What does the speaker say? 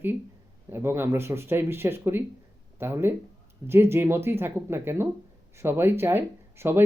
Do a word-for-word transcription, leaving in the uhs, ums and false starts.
এবং আমরা স্রষ্টায় বিশ্বাস করি। তাহলে যে যে মতেই থাকুক না কেন, সবাই চায়, সবাই।